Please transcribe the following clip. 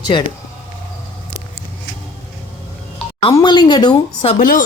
వచ్చాడు. రామలింగడు సభలో